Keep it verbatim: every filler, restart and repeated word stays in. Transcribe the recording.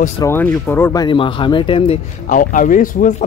اوس روان یو په روډ باندې، ماښامې ټایم دی او اویس اوس.